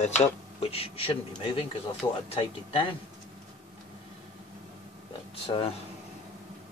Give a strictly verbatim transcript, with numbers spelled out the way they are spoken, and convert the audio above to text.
Up, which shouldn't be moving because I thought I'd taped it down, but uh,